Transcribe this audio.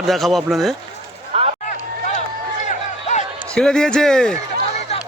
দেখাবো আপনাদের। ছেড়ে দিয়েছে।